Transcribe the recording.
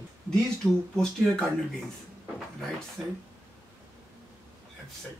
These two posterior cardinal veins, right side, left side.